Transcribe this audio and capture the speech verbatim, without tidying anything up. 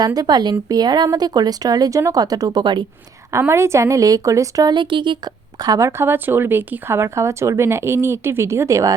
জানতে পারলেন পেয়ারা আমাদের কোলেস্টেরলের জন্য কতটা উপকারী। আমার এই চ্যানেলে কোলেস্টেরলে কী কী খাবার খাওয়া চলবে, কি খাবার খাওয়া চলবে না, এই নিয়ে একটি ভিডিও দেওয়া।